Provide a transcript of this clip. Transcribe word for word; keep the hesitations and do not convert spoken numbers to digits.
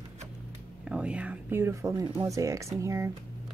Oh yeah, beautiful mosaics in here.